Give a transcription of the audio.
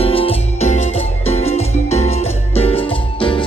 (no speech)